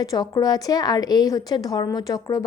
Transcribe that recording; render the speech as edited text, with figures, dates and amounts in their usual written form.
চক্র আছে, আর এই হচ্ছে ধর্মচক্র।